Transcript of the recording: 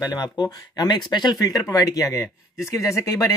पहले मैं आपको, हमें एक special filter provide किया गया है, जिसकी वजह से कई बार।